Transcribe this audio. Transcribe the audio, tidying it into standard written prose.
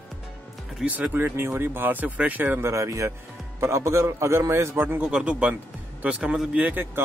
Recirculate नहीं हो रही, बाहर से फ्रेश एयर अंदर आ रही है। पर अब अगर मैं इस बटन को कर दूं बंद, तो इसका मतलब ये है कि